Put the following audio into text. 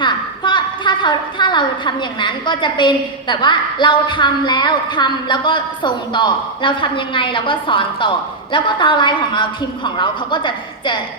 ค่ะเพราะถ้าเราทำอย่างนั้นก็จะเป็นแบบว่าเราทำแล้วทำแล้วก็ส่งต่อ เราทำยังไงเราก็สอนต่อ แล้วก็downline ของเราทีมของเราเขาก็จะ